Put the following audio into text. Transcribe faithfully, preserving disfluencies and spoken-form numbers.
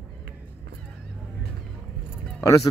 And this is